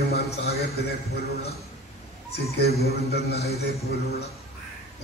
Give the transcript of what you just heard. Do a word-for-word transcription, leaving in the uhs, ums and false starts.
സാഹിബിനെ പോലുള്ള, C K Govindan നായരെ പോലുള്ള.